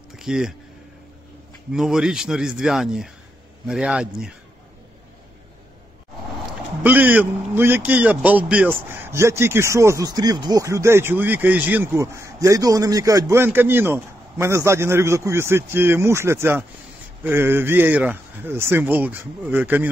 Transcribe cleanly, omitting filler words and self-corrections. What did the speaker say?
Такі новорічно-різдвяні, нарядні. Блін, ну який я балбес! Я тільки що зустрів двох людей, чоловіка і жінку. Я йду, вони мені кажуть: "Buen camino". У мене ззаді на рюкзаку висить мушля ця вієйра, символ Каміно.